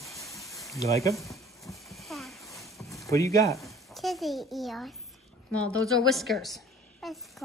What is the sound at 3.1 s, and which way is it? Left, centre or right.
Speech, centre.